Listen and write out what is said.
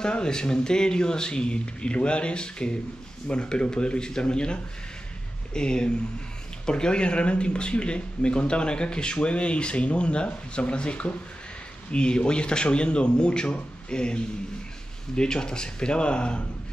De cementerios y lugares que, bueno, espero poder visitar mañana. Porque hoy es realmente imposible. Me contaban acá que llueve y se inunda en San Francisco. Y hoy está lloviendo mucho. De hecho, hasta se esperaba.